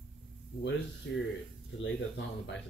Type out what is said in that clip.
What is the leg that's not on the bicep?